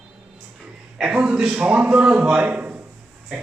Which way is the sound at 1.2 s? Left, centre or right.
Right.